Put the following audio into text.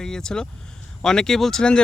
গিয়েছিল। অনেকেই বলছিলেন যে।